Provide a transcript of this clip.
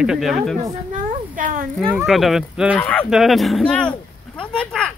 Look at the evidence. No, no, no, no, no. Go on, Devin. No, no, no, no. Put me back.